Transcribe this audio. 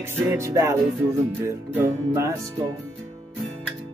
6-inch valley through the middle of my skull.